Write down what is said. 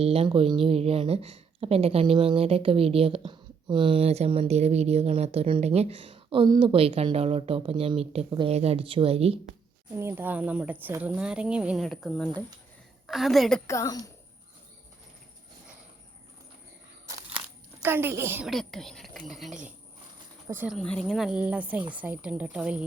എല്ലാം കൊഴിഞ്ഞ് വീഴുകയാണ്. അപ്പോൾ എന്റെ കണ്ണിമാങ്ങയുടെയൊക്കെ വീഡിയോ, ചമ്മന്തിയുടെ വീഡിയോ കാണാത്തവരുണ്ടെങ്കിൽ ഒന്ന് പോയി കണ്ടോളൂ കേട്ടോ. അപ്പോൾ ഞാൻ മിറ്റൊക്കെ വേഗം അടിച്ചു വാരി. ഇനി ഇതാ നമ്മുടെ ചെറുനാരങ്ങ വീണെടുക്കുന്നുണ്ട്, അതെടുക്കാം. കണ്ടില്ലേ, ഇവിടെയൊക്കെ വീണെടുക്കണ്ട, കണ്ടില്ലേ? അപ്പോൾ ചെറുനാരങ്ങ നല്ല സൈസായിട്ടുണ്ട് കേട്ടോ. വലിയ.